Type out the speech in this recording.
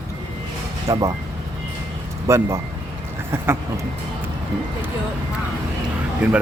แซ่บบ่ เบิ้ลบ่ เยอะๆ มาก กินไป